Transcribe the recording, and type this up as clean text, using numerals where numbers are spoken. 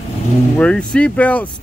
Wear your seatbelts.